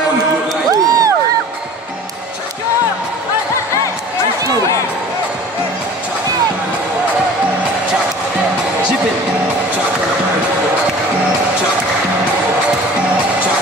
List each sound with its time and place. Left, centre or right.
0.7 s crowd: right